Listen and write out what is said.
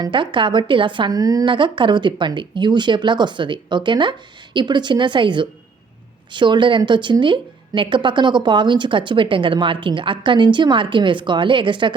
కాబట్టి ఇలా సన్నగా కరువు తిప్పండి, యూ షేప్ లాగా వస్తుంది. ఓకేనా? ఇప్పుడు చిన్న సైజు షోల్డర్ ఎంత వచ్చింది, నెక్ పక్కన ఒక పావు ఇంచు ఖర్చు పెట్టాం కదా మార్కింగ్, అక్కడి నుంచి మార్కింగ్ వేసుకోవాలి. ఎక్స్ట్రా.